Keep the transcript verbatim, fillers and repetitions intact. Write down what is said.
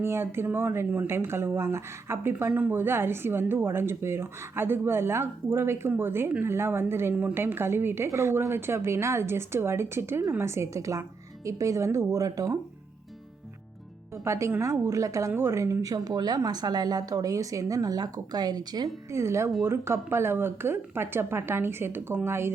தண்ணியை திரும்பவும் ரெண்டு மூணு டைம் கழுவுவாங்க. அப்படி பண்ணும்போது அரிசி வந்து உடஞ்சி போயிடும். அதுக்கு பதிலாக ஊற வைக்கும் போதே நல்லா வந்து ரெண்டு மூணு டைம் கழுவிட்டு அப்புறம் ஊற வச்சு அப்படின்னா அது ஜஸ்ட்டு வடிச்சிட்டு நம்ம சேர்த்துக்கலாம். இப்போ இது வந்து ஊறட்டும். இப்போ பார்த்திங்கன்னா உருளைக்கிழங்கு ஒரு ரெண்டு நிமிஷம் போல் மசாலா எல்லாத்தோடையும் சேர்ந்து நல்லா குக் ஆயிடுச்சு. இதில் ஒரு கப் அளவுக்கு பச்சை பட்டாணி சேர்த்துக்கோங்க. இது.